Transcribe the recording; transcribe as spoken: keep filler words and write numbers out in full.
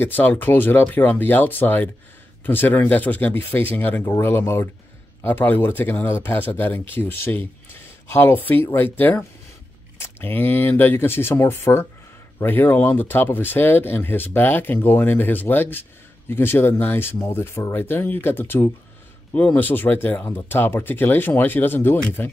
It's solid, close it up here on the outside, considering that's what's gonna be facing out in gorilla mode. I probably would have taken another pass at that in Q C. Hollow feet right there. And, uh, you can see some more fur right here along the top of his head and his back and going into his legs. You can see that nice molded fur right there. And you've got the two little missiles right there on the top. Articulation-wise, he doesn't do anything.